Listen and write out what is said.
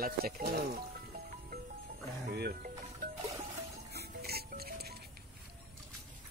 Cek. Iya.